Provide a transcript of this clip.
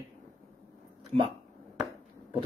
Ma